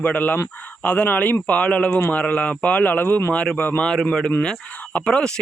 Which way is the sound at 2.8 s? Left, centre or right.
Left.